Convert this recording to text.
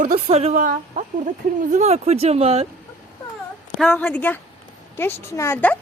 Burada sarı var. Bak burada kırmızı var kocaman. Tamam hadi gel. Geç tünelden.